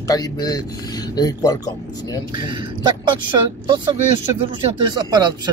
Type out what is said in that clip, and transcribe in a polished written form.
Kalibry Qualcommów, nie? Tak patrzę, to co go jeszcze wyróżnia, to jest aparat.